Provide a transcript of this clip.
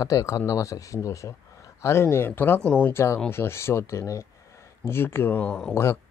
片や神田正輝死んどるでしょ。あれね、トラックのおんちゃんも師匠ってね、20キロの500。